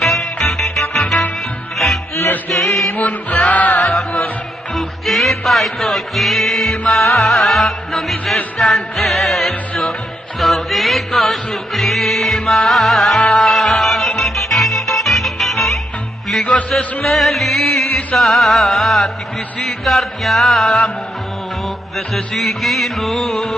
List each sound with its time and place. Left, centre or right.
0.0 s music: centre
2.7 s music: centre
3.0 s music: left
3.8 s music: centre
17.0 s music: centre
21.9 s music: centre